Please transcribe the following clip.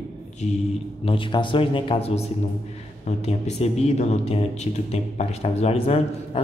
de notificações, né? Caso você não tenha percebido, não tenha tido tempo para estar visualizando.